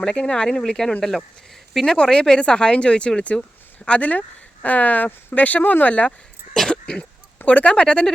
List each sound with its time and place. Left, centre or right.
0.0 s speech: centre
6.5 s a sound: centre
7.4 s speech: left